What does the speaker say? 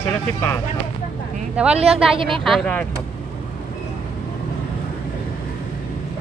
ชุดละ10 บาทครับ แต่ว่าเลือกได้ใช่ไหมคะ เลือกได้ครับ